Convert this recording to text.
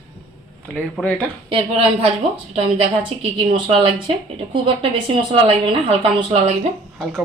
তাহলে এরপরে এটা? এরপরে আমি ভাজবো, সেটা আমি দেখাচ্ছি কী কী মশলা লাগছে। এটা খুব একটা বেশি মশলা লাগবে না, হালকা মশলা লাগবে। হালকা।